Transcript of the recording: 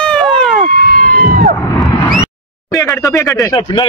தொப்பியை கட்டு, தொப்பியை கட்டு. பின்னாடி.